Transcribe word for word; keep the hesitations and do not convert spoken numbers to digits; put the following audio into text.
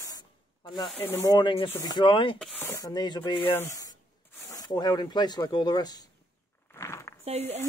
And that in the morning this will be dry, and these will be um, all held in place like all the rest. So, and